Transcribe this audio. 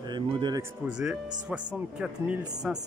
Et modèle exposé, 64 500.